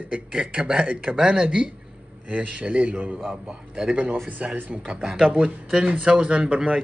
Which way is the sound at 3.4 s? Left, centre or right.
Centre.